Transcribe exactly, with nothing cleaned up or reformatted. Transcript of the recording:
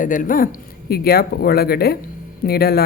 ಇದೆ ಅಲ್ವಾ, ಈ ಗ್ಯಾಪ್ ಒಳಗಡೆ ನೀಡಲ್.